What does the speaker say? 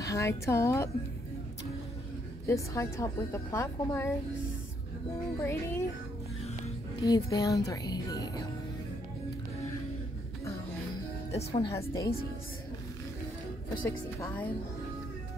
High top. This high top with the platform is for 80. These bands are 80. This one has daisies for 65.